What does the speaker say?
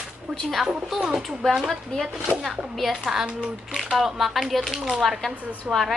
Kucing aku tuh lucu banget, dia tuh punya kebiasaan lucu kalau makan dia tuh mengeluarkan suara.